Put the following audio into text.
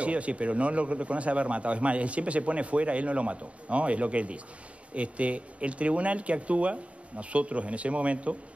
Sí, pero no lo reconoce haber matado. Es más, él siempre se pone fuera, él no lo mató, ¿no? Es lo que él dice. El tribunal que actúa, nosotros en ese momento,